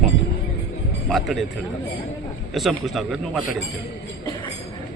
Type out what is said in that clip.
ಮಾತಾಡಿ ಅಂತ ಹೇಳಿದ. ಎಸ್.ಎಂ. ಕೃಷ್ಣ ಅವ್ರಿಗೆ ನೀವು ಮಾತಾಡಿ ಅಂತ ಹೇಳಿ.